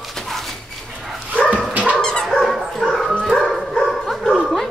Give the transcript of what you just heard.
That's a good boy.